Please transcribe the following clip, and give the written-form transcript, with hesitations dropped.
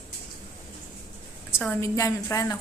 Целыми днями, правильно?